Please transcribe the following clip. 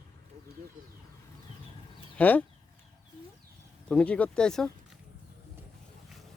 হ্যাঁ, তুমি কি করতে আইছো?